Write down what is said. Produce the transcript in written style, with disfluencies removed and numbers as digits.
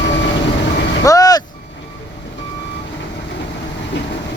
બસ.